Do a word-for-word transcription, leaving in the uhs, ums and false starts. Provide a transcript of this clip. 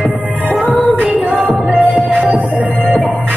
Won't be no rest.